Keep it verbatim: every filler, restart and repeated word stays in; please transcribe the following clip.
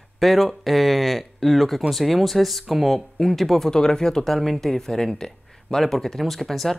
Pero eh, lo que conseguimos es como un tipo de fotografía totalmente diferente, ¿vale? Porque tenemos que pensar.